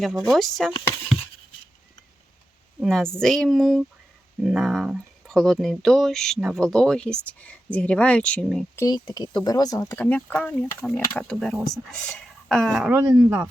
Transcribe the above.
Для волосся на зиму, на холодний дощ, на вологість, зігріваючий, м'який, такий тубероза, але така м'яка, м'яка, м'яка тубероза. Rolling Love.